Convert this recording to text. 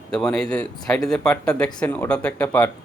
যেমন এই যে সাইডে যে পার্টটা দেখছেন ওটা তো একটা পার্ট।